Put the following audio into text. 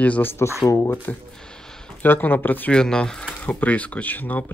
Її застосовувати. Як вона працює на оприскувач? На